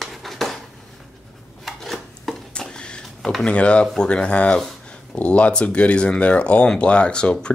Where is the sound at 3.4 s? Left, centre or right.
Centre.